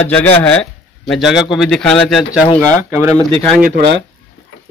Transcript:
जगह है, मैं जगह को भी दिखाना चाहूँगा, कैमरे में दिखाएंगे थोड़ा।